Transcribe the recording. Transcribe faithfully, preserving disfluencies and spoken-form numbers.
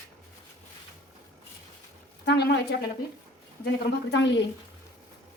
चांगलं मळायचे आपल्याला पीठ, जेणेकरून भाकरी चांगली येईल.